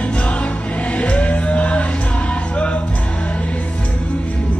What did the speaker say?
Yes, Jesus.